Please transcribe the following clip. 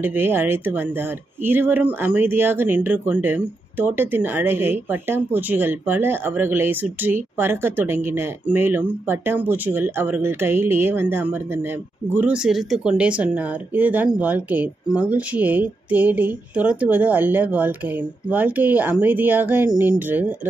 நடுவே அழைத்து வந்தார். இருவரும் அமைதியாக நின்று கொண்டு தோட்டத்தின் அழகை பட்டாம்பூச்சிகள் பல அவர்களை சுற்றி பறக்கத் தொடங்கின. மேலும் பட்டாம்பூச்சிகள் அவர்கள் கையிலேயே வந்து அமர்ந்தன. குரு சிரித்து கொண்டே சொன்னார், இதுதான் வாழ்க்கை. மகிழ்ச்சியை தேடி துரத்துவது அல்ல வாழ்க்கை. வாழ்க்கையை அமைதியாக நின்று.